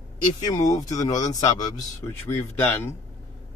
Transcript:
If you move to the northern suburbs, which we've done,